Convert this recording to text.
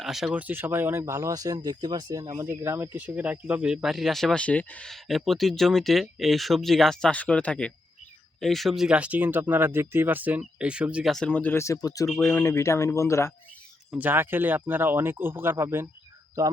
আশা করছি সবাই অনেক ভালো আছেন। দেখতে পাচ্ছেন আমাদের গ্রামের কৃষকেরা কীভাবে বাড়ির আশেপাশে প্রতি জমিতে এই সবজি গাছ চাষ করে থাকে। এই সবজি গাছটি কিন্তু আপনারা দেখতেই পাচ্ছেন। এই সবজি গাছের মধ্যে রয়েছে প্রচুর পরিমাণে ভিটামিন বন্ধুরা, যা খেলে আপনারা অনেক উপকার পাবেন। তো।